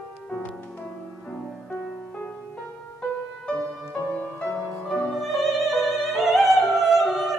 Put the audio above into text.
(no speech)